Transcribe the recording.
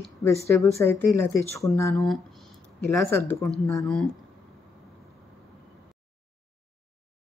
Vegetables అయితే ఇలా తెచ్చుకున్నాను, ఇలా సర్దుకుంటున్నాను.